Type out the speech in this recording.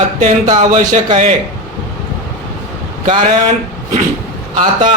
अत्यंत आवश्यक आहे, कारण आता.